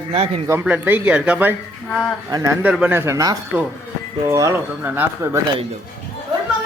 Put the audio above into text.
નાખીને કમ્પ્લીટ થઈ ગયા છે કા ભાઈ? હા. અને અંદર બને છે નાસ્તો. તો હાલો, તમને નાસ્તો બતાવી દઉં.